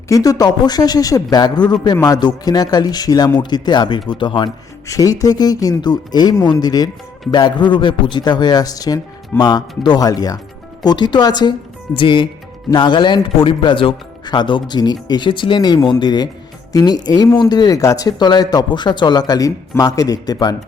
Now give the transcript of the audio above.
কিন্তু তপস্যা শেষে ব্যাঘ্ররূপে মা দক্ষিণাকালী শিলামূর্তিতে আবির্ভূত হন। সেই থেকেই কিন্তু এই মন্দিরের ব্যাঘ্ররূপে পূজিতা হয়ে আসছেন মা দোহালিয়া। কথিত আছে যে নাগাল্যান্ড পরিব্রাজক সাধক যিনি এসেছিলেন এই মন্দিরে, তিনি এই মন্দিরের গাছের তলায় তপস্যা চলাকালীন মাকে দেখতে পান।